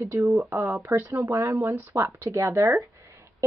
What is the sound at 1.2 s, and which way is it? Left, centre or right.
Speech, right.